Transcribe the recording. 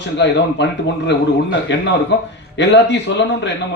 ஏதோ ஒன்று பண்ணிட்டு போன்ற ஒரு எண்ணம் இருக்கும். எல்லாத்தையும் சொல்லணுன்ற எண்ணம்.